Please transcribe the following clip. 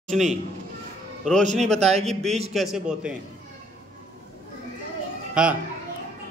रोशनी, रोशनी बताएगी बीज कैसे बोते हैं। हाँ।